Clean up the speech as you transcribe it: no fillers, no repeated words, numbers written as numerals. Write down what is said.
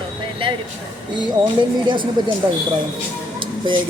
അപ്പോൾ എല്ലാവരും. ഈ ഓൺലൈൻ മീഡിയാസിനെ പറ്റി എന്താ അഭിപ്രായം? ഇപ്പോൾ?